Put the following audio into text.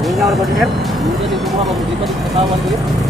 Ingaw ra ba sir? Hindi din kumuha ko, di ba di katawan diri.